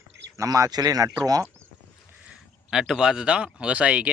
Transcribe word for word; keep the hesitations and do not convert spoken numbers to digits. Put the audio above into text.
நம்ம ஆக்சுவலி நட்டுருவோம். நட்டு பார்த்து தான் விவசாயிக்கு.